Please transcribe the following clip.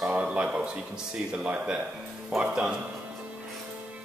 Our light bulb, so you can see the light there. What I've done